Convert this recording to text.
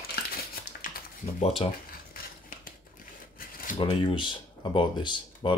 The butter, I'm gonna use about this, about